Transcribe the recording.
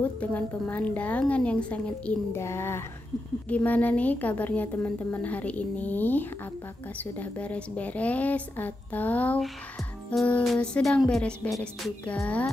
Dengan pemandangan yang sangat indah. Gimana nih kabarnya teman-teman hari ini? Apakah sudah beres-beres atau sedang beres-beres juga?